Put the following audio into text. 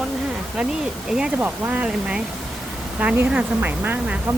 ค่ะแล้วนี่ยาย่าจะบอกว่าอะไรไหม ร้านนี้ขนาดสมัยมากนะเขา